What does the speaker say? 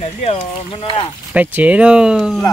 Pais tsev lauj.